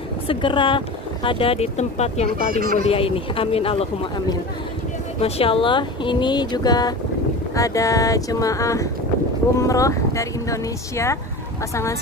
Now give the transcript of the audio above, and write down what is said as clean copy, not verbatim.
Segera ada di tempat yang paling mulia ini. Amin Allahumma amin. Masya Allah, ini juga ada jemaah umroh dari Indonesia, pasangan.